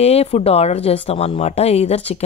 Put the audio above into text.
Food order చేస్తాం అనమాట. Either chicken.